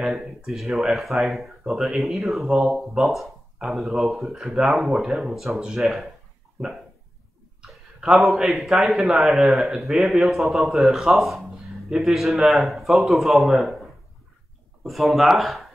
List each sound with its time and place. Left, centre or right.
0.0 s a man's voice: centre
4.3 s speech: centre
4.6 s a man's voice: centre
8.3 s a man's voice: centre
14.8 s a man's voice: centre